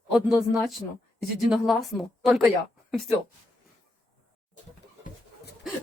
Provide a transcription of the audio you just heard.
Однозначно, единогласно, только я. Все.